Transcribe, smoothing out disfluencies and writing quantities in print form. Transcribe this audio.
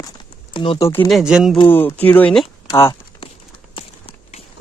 Notokine, jenbu kiroi ne. Ha.